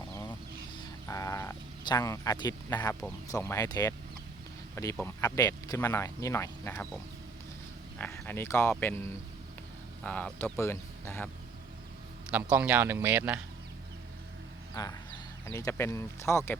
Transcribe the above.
ของ ช่างอาทิตย์นะครับผมส่งมาให้ test พอดีผมอัปเดตขึ้นมาหน่อยนี่หน่อยนะครับผม อันนี้ก็เป็น ตัวปืนนะครับ ลำกล้องยาว 1 เมตรนะ อันนี้จะเป็นท่อเก็บ